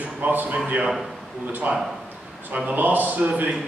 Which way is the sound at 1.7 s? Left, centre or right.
Right.